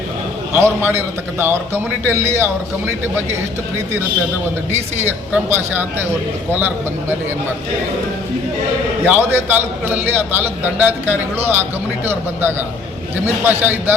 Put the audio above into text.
ಅವ್ರು ಮಾಡಿರತಕ್ಕಂಥ ಅವ್ರ ಕಮ್ಯುನಿಟಿಯಲ್ಲಿ ಅವ್ರ ಕಮ್ಯುನಿಟಿ ಬಗ್ಗೆ ಎಷ್ಟು ಪ್ರೀತಿ ಇರುತ್ತೆ ಅಂದರೆ, ಒಂದು DC Akram Pasha ಅಂತ ಒಂದು ಕೋಲಾರಕ್ಕೆ ಬಂದ ಮೇಲೆ ಏನು ಮಾಡ್ತಾರೆ, ಯಾವುದೇ ತಾಲೂಕುಗಳಲ್ಲಿ ಆ ತಾಲೂಕು ದಂಡಾಧಿಕಾರಿಗಳು ಆ ಕಮ್ಯುನಿಟಿಯವ್ರು ಬಂದಾಗ, ಜಮೀರ್ ಪಾಷಾ ಇದ್ದಾಗ.